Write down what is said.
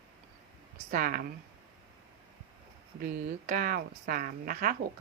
3 หรือ 93 นะคะ 6